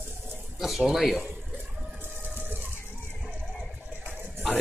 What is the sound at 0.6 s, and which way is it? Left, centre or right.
Speech, centre.